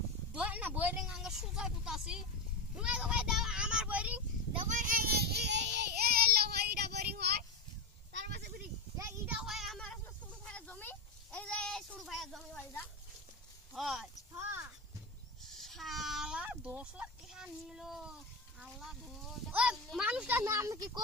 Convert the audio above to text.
ধর না বইরিং আঙ্গে সুজাই পুতাছি। তোমাকে ভাই দাও আমার বোরিং দেখো, এই এই এই এই এই এই এই হয়, এটা বোরিং হয়। তার পাশে ফিরি এই ইটা হয় আমার আসলে ছোট ভাইয়ের জমি, এই যে এই ছোট ভাইয়ের জমি হয় এটা। হয়। হ্যাঁ। শালা 10 লাখ টাকা নিল, আল্লাহ গো। ওই মানুষটার নাম কি?